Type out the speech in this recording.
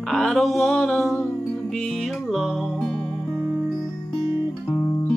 I don't wanna be alone.